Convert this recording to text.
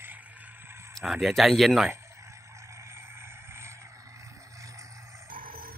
เดี๋ยวใจเย็นหน่อย